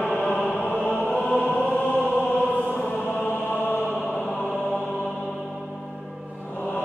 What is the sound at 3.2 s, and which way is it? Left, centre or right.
Chant, left.